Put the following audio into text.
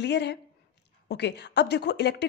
Clear है? Okay, अब देखो इलेक्ट्रिक।